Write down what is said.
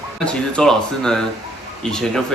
那其实周老师呢，以前就非